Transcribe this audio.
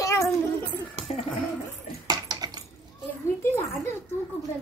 வீட்டுல அதை தூக்க கூடாது.